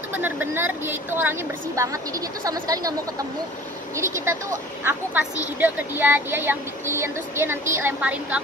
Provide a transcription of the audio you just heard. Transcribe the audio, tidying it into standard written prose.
Bener-bener dia itu orangnya bersih banget. Jadi dia tuh sama sekali nggak mau ketemu. Jadi kita tuh, aku kasih ide ke dia, dia yang bikin, terus dia nanti lemparin ke aku.